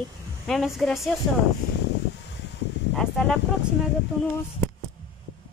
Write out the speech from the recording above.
Memes graciosos. Hasta la próxima, gatunos.